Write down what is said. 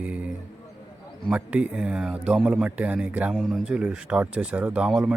మట్టి దోమల మట్టి అనే గ్రామం నుంచి వీళ్ళు స్టార్ట్ చేశారు. దోమల.